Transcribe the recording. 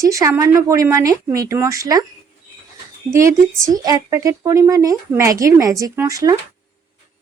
সামান্য পরিমাণে মিট মশলা। দিয়ে দিচ্ছি এক প্যাকেট পরিমাণে ম্যাগির ম্যাজিক মশলা।